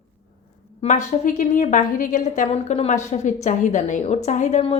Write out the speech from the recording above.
মাশরাফিকে নিয়ে বাহিরে গেলে তেমন কোনো মাশরাফির চাহিদা নাই। ওর চাহিদার মধ্যে।